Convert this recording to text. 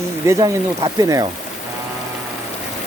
이 내장에 있는 거 다 떼내요.